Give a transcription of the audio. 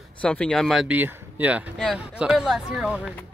Something I might be, yeah. Yeah, so, we're last year already.